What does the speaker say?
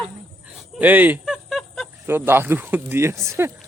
এই তো দাদু দিয়েছে।